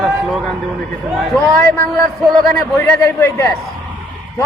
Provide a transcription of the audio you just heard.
Slogan দিব কিছু। জয় বাংলার স্লোগানে বইরা যাইব এই দেশ।